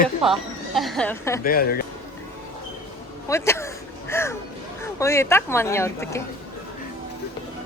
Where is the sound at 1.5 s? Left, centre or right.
Left.